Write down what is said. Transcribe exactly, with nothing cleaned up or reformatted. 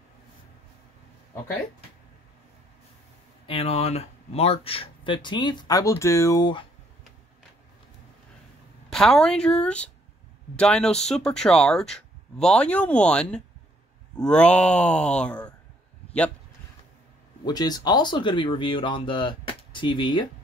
Okay. And on March fifteenth, I will do Power Rangers Dino Supercharge Volume one, Roar. Yep. Which is also gonna be reviewed on the T V.